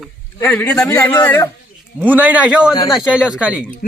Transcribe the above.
એ video તમે નાખ્યો યાર. હું નહીં નાખ્યો હોય તો નાખ્યા લ્યો ખાલી.